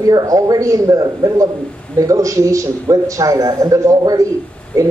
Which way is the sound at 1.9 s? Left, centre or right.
Right.